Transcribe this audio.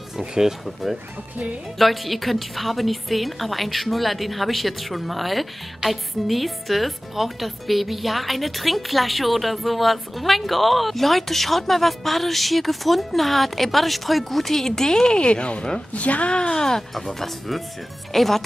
Okay, ich guck weg. Okay. Leute, ihr könnt die Farbe nicht sehen, aber ein Schnuller, den habe ich jetzt schon mal. Als nächstes braucht das Baby ja eine Trinkflasche oder sowas. Oh mein Gott. Leute, schaut mal, was Barış hier gefunden hat. Ey, Barış, voll gute Idee. Ja, oder? Ja. Aber was wird's jetzt? Ey, warte.